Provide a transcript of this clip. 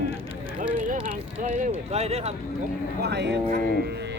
ไปเลยห่างซอยเลย ซอยเด้อครับ ผมบ่ให้